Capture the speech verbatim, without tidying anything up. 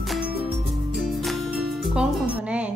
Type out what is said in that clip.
Com o cotonete,